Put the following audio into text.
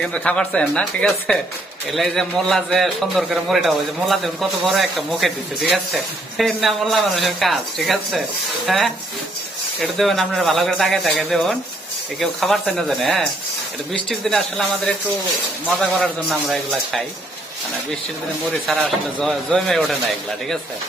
কিন্তু খাবার চাই না, ঠিক আছে? এলাই যে মোল্লা যে সুন্দর করে মুড়িটা, ওই যে মোল্লা দেখুন কত বড় একটা মুখে দিচ্ছে, ঠিক আছে? এই না মোল্লা মানুষের কাজ, ঠিক আছে? হ্যাঁ, এটা দেবেন আপনারা ভালো করে তাকায় তাকায় দেখুন, এ কেউ খাবার চাই না জানে। হ্যাঁ, এটা বৃষ্টির দিনে আসলে আমাদের একটু মজা করার জন্য আমরা এগুলা খাই, মানে বৃষ্টির দিনে মুড়ি ছাড়া আসলে জমে ওঠে না এগুলা, ঠিক আছে?